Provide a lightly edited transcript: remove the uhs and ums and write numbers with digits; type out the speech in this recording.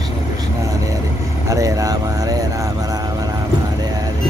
Krishna Krishna Hare Hare, Hare Rama Hare Rama Rama Rama Hare Hare.